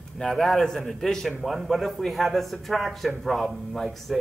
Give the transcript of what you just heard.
Now that is an addition one. What if we had a subtraction problem, like say